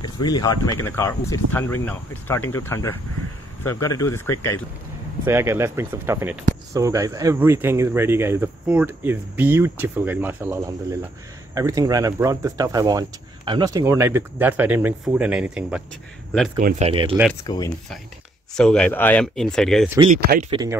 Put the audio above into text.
It's really hard to make in the car. Ooh, it's thundering now. It's starting to thunder. So I've got to do this quick, guys. So yeah, guys, let's bring some stuff in it. So guys, everything is ready, guys. The fort is beautiful, guys. Mashallah, alhamdulillah. Everything ran. I brought the stuff I want. I'm not staying overnight because that's why I didn't bring food and anything, but let's go inside, guys. Let's go inside. So guys, I am inside, guys. It's really tight fitting.